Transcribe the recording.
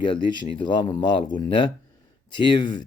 Geldiği için idgamı mal gunne tiv.